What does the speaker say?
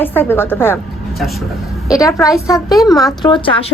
Price থাকবে কত ভাইয়া? 400 টাকা। এটার প্রাইস থাকবে মাত্র 400।